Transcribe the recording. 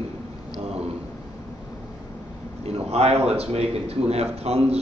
In Ohio that's making 2.5 tons.